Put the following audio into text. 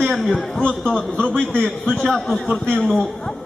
Термін просто зробити сучасну спортивну.